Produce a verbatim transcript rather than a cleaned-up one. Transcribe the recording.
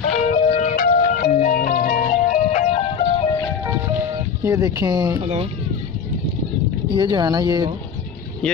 ये देखें, ये जो है ना ये। ये।